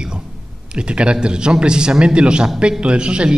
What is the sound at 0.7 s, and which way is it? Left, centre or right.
A man's voice, right.